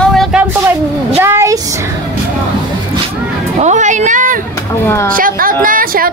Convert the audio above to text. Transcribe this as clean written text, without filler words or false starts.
Welcome to my guys. Oh, hi na. Shout out na, shout.